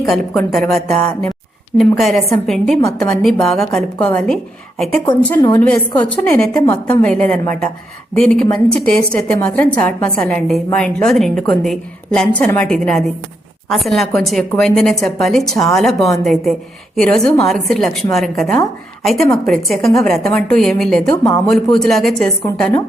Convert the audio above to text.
కలుపుకున్న తర్వాత నిమ్మకాయ రసం పిండి మొత్తం అన్నీ బాగా కలుపుకోవాలి. అయితే కొంచెం నూనె వేసుకోవచ్చు, నేనైతే మొత్తం వేయలేదనమాట. దీనికి మంచి టేస్ట్ అయితే మాత్రం చాట్ మసాలా అండి. మా ఇంట్లో అది నిండుకుంది. లంచ్ అనమాట ఇది నాది. అసలు నాకు కొంచెం ఎక్కువైందనే చెప్పాలి, చాలా బాగుంది. అయితే ఈరోజు మార్గశిర లక్ష్మీవారం కదా, అయితే మాకు ప్రత్యేకంగా వ్రతం అంటూ ఏమీ లేదు, మామూలు పూజలాగే చేసుకుంటాను.